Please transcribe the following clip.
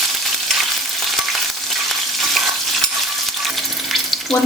ಒಂದು.